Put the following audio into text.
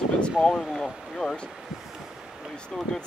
A bit smaller than yours, but he's still a good